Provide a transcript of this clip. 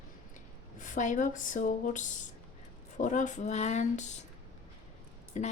Five of Swords, Four of Wands,